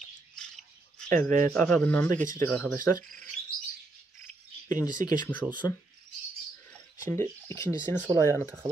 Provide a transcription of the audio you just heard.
Evet, arka tırnağını da geçirdik arkadaşlar. Birincisi geçmiş olsun. Şimdi ikincisini sol ayağını takalım.